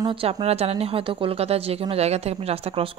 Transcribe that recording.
হচ্ছে আপনারা জানেনই হয়তো কলকাতার যে কোনো জায়গা থেকে আপনি রাস্তা ক্রস।